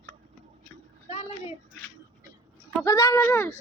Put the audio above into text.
ఒకదానిలోనే.